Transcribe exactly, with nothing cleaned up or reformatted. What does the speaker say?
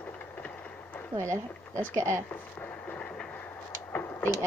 Wait, let, let's get F. I think